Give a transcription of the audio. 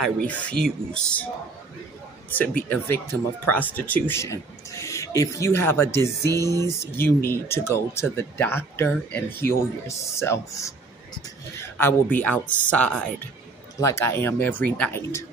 I refuse to be a victim of prostitution. If you have a disease, you need to go to the doctor and heal yourself. I will be outside like I am every night.